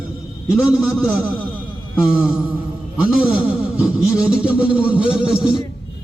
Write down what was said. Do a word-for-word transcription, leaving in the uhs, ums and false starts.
ಇನ್ನೊಂದು ಮಾತ ಆ, ಅಣ್ಣವರ ಈ ವೇದಿಕೆ ಮೇಲೆ ನಿಮ್ಗೆ ಒಂದು ಹೇಳಕ್ ಬಯಸ್ತೀನಿ.